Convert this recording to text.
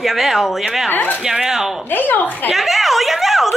Jawel, jawel, jawel. Nee joh, gek. Jawel, jawel.